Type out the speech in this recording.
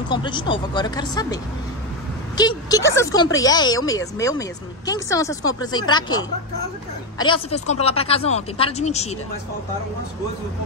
Compra de novo, agora eu quero saber. Quem que essas compras aí? É eu mesmo, eu mesmo. Quem que são essas compras aí? Pra quê? Lá pra casa, cara. Ariel, você fez compra lá pra casa ontem. Para de mentira. Mas faltaram algumas coisas.